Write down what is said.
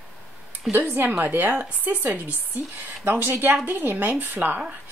Deuxième modèle, c'est celui-ci. Donc, j'ai gardé les mêmes fleurs.